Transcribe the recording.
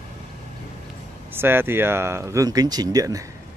Xe thì gương kính chỉnh điện này.